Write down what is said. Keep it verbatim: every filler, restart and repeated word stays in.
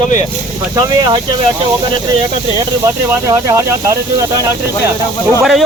છવ્વીસ છવ્વીસ સત્યાવીસ અઠ્યાવીસ ઓગણત્રીસ એકત્રીસ એકત્રીસ બત્રીસ પાંત્રીસ આઠ આઠ સાડત્રીસ ત્રણ આડત્રીસ. ઉભા રહેજો.